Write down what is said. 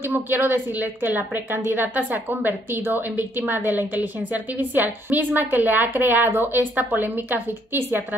Último, quiero decirles que la precandidata se ha convertido en víctima de la inteligencia artificial, misma que le ha creado esta polémica ficticia.